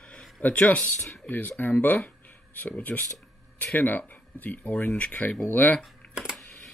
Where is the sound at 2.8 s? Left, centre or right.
Left.